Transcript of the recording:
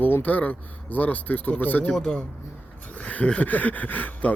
Волонтера. Зараз ти в 120 Фотовода. Так.